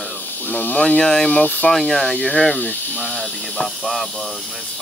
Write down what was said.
More money ain't more fun, you heard me? Might have to get about 5 balls next time.